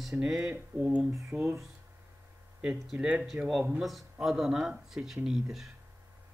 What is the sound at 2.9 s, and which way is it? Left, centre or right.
Speech, centre.